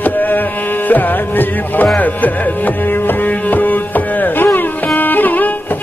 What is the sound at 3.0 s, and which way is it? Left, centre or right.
Music, left.